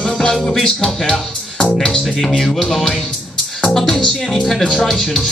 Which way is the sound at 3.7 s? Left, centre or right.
Centre.